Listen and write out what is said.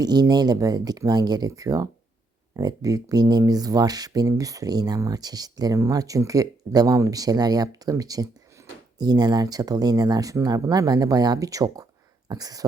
Bir iğneyle böyle dikmen gerekiyor. Evet, büyük bir iğnemiz var. Benim bir sürü iğnem var, çeşitlerim var. Çünkü devamlı bir şeyler yaptığım için iğneler, çatal iğneler, şunlar bunlar bende bayağı bir çok. Aksesuar.